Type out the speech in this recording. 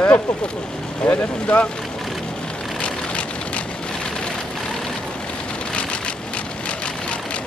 네, 됐습니다.